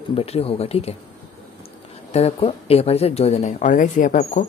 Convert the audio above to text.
Battery होगा, ठीक है। तब आपको यहाँ पर से जोड़ देना है। और गाइस यहाँ पर आपको।